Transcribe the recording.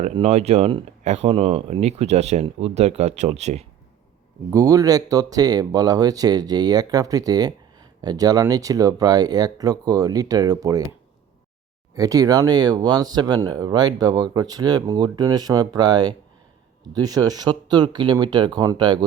9 জন এখনও নিখোঁজ আছেন, উদ্ধার কাজ চলছে। গুগলের এক তথ্যে বলা হয়েছে যে এই এয়ারক্রাফটটিতে জ্বালানি ছিল প্রায় 1 লক্ষ লিটারের উপরে। এটি রানওয়ে 17 রাইট ব্যবহার করছিল এবং উড্ডয়নের সময় প্রায় 270 কিলোমিটার ঘন্টায়।